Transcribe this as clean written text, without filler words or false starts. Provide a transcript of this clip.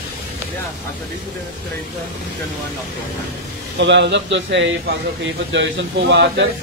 Ja, als we deze dingen schrijven, kunnen we nog doorgaan. Geweldig, dus hij heeft al gegeven 1000 voor water.